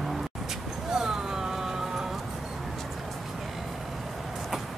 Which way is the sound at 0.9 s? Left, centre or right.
Centre.